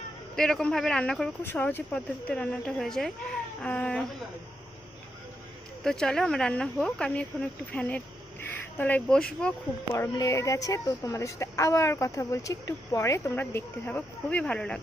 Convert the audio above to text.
তো এরকমভাবে রান্না করবো, খুব সহজে পদ্ধতিতে রান্নাটা হয়ে যায়। আর তো চলো আমার রান্না হোক, আমি এখন একটু ফ্যানের তলায় বসবো, খুব গরম লেগে গেছে। তো তোমাদের সাথে আবার কথা বলছি একটু পরে, তোমরা দেখতে থাকো, খুবই ভালো লাগবে।